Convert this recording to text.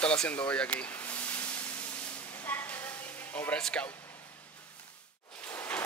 Estar haciendo hoy aquí? Obra Scout.